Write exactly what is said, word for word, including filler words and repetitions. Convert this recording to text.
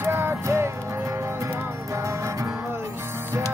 Take a little young girl.